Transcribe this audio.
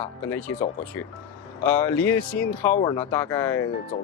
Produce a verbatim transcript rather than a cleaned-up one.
跟他一起走过去。呃，离 C N Tower 呢，大概走。